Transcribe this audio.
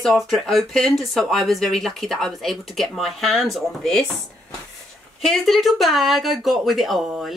After it opened, so I was very lucky that I was able to get my hands on this. Here's the little bag I got with it all.